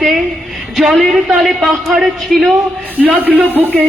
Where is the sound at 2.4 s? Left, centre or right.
Right.